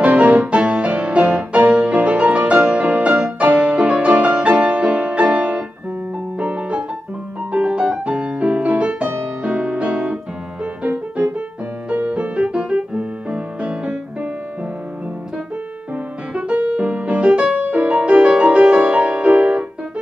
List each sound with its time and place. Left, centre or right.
0.0 s music: right
16.3 s music: right